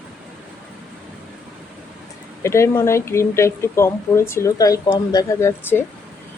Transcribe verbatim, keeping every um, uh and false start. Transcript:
এটাই মনে হয় ক্রিমটা একটু কম পড়েছিল, তাই কম দেখা যাচ্ছে।